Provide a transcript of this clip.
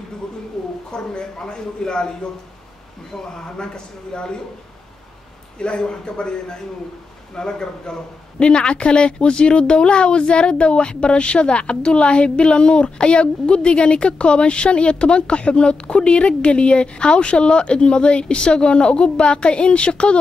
Guddigu inuu korme, macnaa inuu ilaaliyo, muxuu ahaa, hanaankaas inuu ilaaliyo. Ilaahay waxaan ka baryaynaa inuu nala garab galo. Dhinaca kale, wasiiru dowlaha wasaaradda waxbarashada Cabdulaahi Bila Nuur ayaa guddigani ka kooban 15-ka xubnood ku dhiirageliyey hawsha loo idmaday, isagoona ugu baaqay in shaqadu.